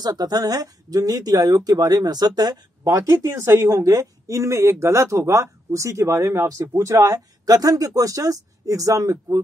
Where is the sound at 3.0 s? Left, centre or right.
Right.